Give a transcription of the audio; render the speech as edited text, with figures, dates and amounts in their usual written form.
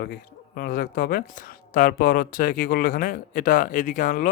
আর কি, মাথায় রাখতে হবে। তারপর হচ্ছে কী করলো এখানে, এটা এদিকে আনলো।